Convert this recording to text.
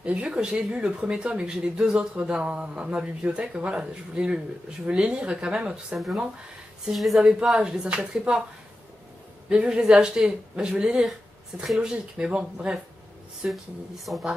Mais vu que j'ai lu le premier tome et que j'ai les deux autres dans ma bibliothèque, voilà, je veux les lire quand même, tout simplement. Si je les avais pas, je les achèterais pas. Mais vu que je les ai achetés, ben je vais les lire. C'est très logique, mais bon, bref, ceux qui sont pareils.